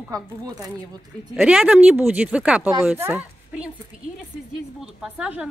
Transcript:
Как бы вот они, вот эти. Рядом не будет, выкапываются. Тогда, в принципе, ирисы здесь будут посажены.